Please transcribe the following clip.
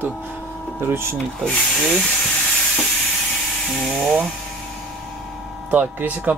Ручник так здесь. О. Так, если